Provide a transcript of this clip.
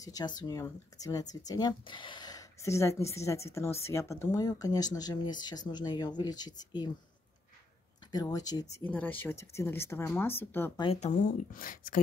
Сейчас у нее активное цветение. Срезать, не срезать цветонос, я подумаю. Конечно же, мне сейчас нужно ее вылечить и в первую очередь и наращивать активно листовую массу, то поэтому, скорее